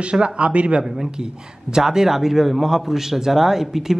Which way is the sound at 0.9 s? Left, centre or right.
Centre.